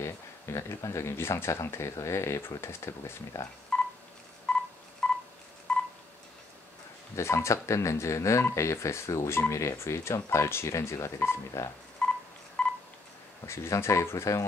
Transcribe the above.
일반적인 위상차 상태에서의 AF를 테스트해 보겠습니다. 이제 장착된 렌즈는 AFS 50mm f1.8 G 렌즈가 되겠습니다. 역시 위상차 AF를 사용.